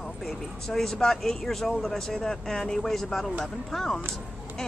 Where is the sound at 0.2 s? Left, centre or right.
Centre.